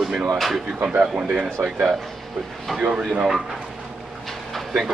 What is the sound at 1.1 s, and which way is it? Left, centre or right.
Speech, right.